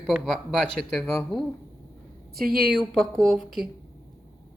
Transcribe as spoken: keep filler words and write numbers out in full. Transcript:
Бачите вагу цієї упаковки.